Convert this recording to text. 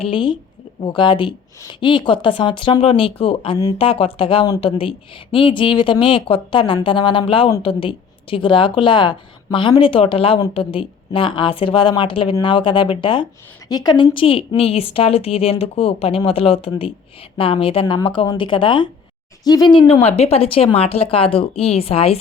తల్లి, ఉగాది. ఈ కొత్త సంవత్సరంలో నీకు అంతా కొత్తగా ఉంటుంది. నీ జీవితమే కొత్త నందనవనంలా ఉంటుంది. చిగురాకుల మామిడి తోటలా ఉంటుంది. నా ఆశీర్వాద మాటలు విన్నావు కదా బిడ్డ. ఇక నుంచి నీ ఇష్టాలు తీరేందుకు పని మొదలవుతుంది. నా మీద నమ్మకం ఉంది కదా. ఇవి నిన్ను మభ్యపరిచే మాటలు కాదు. ఈ సాయి.